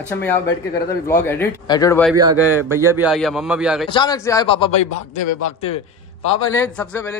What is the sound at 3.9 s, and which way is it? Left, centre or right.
A man's voice, centre.